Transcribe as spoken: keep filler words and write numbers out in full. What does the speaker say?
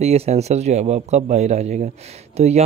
तो ये सेंसर जो है वो आपका बाहर आ जाएगा। तो यहाँ।